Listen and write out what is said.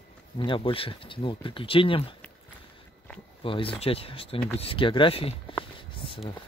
Меня больше тянуло к приключениям, изучать что-нибудь с географией, с